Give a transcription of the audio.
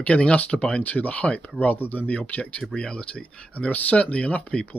Getting us to buy into the hype rather than the objective reality. And there are certainly enough people